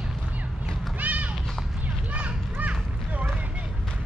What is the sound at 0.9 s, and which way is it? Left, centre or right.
Run, right.